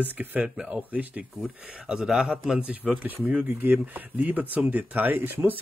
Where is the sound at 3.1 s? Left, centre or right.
Right.